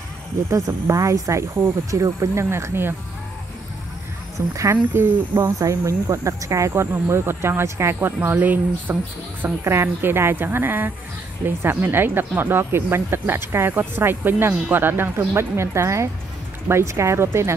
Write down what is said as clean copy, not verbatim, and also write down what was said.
និយាយទៅសប្បាយស្រែកហូរកជ្រាវពេញហ្នឹងអ្នកគ្នា។ សំខាន់គឺបងស្រីមិញគាត់ដឹកឆ្កែគាត់មកមើលគាត់ចង់ឲ្យឆ្កែគាត់មកលេងសង្ក្រានគេដែរអញ្ចឹងណាលេងសាប់មានអីដឹកមកដល់គេបាញ់ទឹកដាក់ឆ្កែគាត់ស្រែកពេញហ្នឹងគាត់អត់ដឹងធ្វើម៉េចមានតែបីឆ្កែរត់ទេណា។